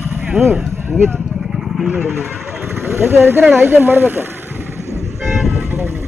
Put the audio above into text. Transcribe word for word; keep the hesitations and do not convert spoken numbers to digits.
ಹ್ಞೂ ಮುಗೀತು. ಎದ್ರಣ high jump ಮಾಡಬೇಕು.